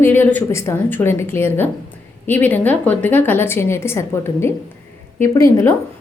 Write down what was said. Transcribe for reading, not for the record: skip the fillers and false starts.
వీడియోలో చూపిస్తాను చూడండి క్లియర్గా. ఈ విధంగా కొద్దిగా కలర్ చేంజ్ అయితే సరిపోతుంది. ఇప్పుడు ఇందులో